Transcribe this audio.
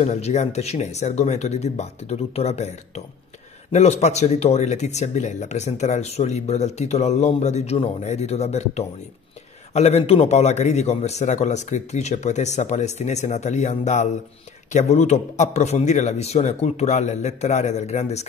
Al gigante cinese, argomento di dibattito tuttora aperto. Nello spazio editori Letizia Bilella presenterà il suo libro dal titolo All'ombra di Giunone, edito da Bertoni. Alle 21 Paola Caridi converserà con la scrittrice e poetessa palestinese Natalia Andal, che ha voluto approfondire la visione culturale e letteraria del grande scrittore.